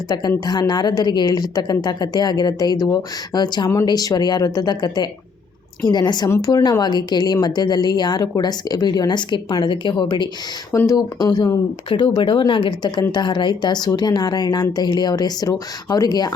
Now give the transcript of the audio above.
ಇರ್ತಕ್ಕಂತಹ ನಾರದರಿಗೆ ಹೇಳಿರ್ತಕ್ಕಂಥ ಕತೆ ಆಗಿರುತ್ತೆ ಇದು ಚಾಮುಂಡೇಶ್ವರಿಯ ವ್ರತದ ಕತೆ. ಇದನ್ನು ಸಂಪೂರ್ಣವಾಗಿ ಕೇಳಿ, ಮಧ್ಯದಲ್ಲಿ ಯಾರು ಕೂಡ ವಿಡಿಯೋನ ಸ್ಕಿಪ್ ಮಾಡೋದಕ್ಕೆ ಹೋಗಬೇಡಿ. ಒಂದು ಕಡು ಬಡವನಾಗಿರ್ತಕ್ಕಂತಹ ರೈತ ಸೂರ್ಯನಾರಾಯಣ ಅಂತ ಹೇಳಿ ಅವರ ಹೆಸರು. ಅವರಿಗೆ.